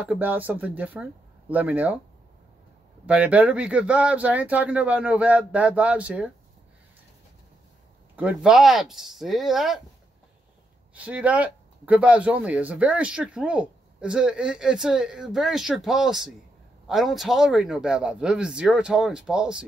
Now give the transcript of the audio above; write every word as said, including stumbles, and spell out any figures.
About something different, let me know. But it better be good vibes. I ain't talking about no bad, bad vibes here. Good vibes. See that? See that? Good vibes only. It's a very strict rule. It's a, it's a very strict policy. I don't tolerate no bad vibes. I have a zero tolerance policy.